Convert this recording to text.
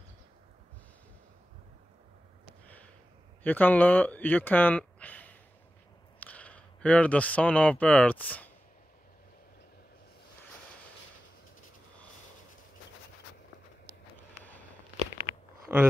You can hear the sound of birds. And